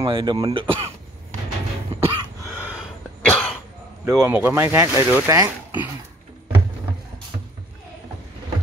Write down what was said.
Rồi mình đưa qua một cái máy khác để rửa tráng.